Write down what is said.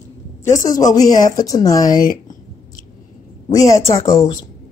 This is what we had for tonight. We had tacos.